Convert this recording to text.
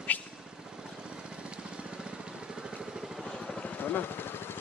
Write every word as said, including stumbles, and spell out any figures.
Tara na.